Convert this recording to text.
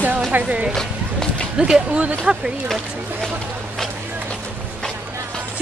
No, harder. Look at, ooh, look how pretty it looks right there.